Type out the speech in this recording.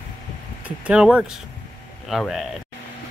Kind of works. All right.